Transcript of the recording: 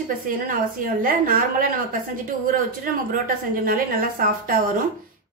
பிசையணும்னு அவசியம் இல்லை. நார்மலாக நம்ம பிசைஞ்சிட்டு ஊற வச்சுட்டு நம்ம புரோட்டா செஞ்சோம்னாலே நல்லா சாஃப்டாக வரும்.